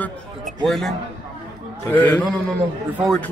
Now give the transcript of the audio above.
It's boiling. Okay. No. Before we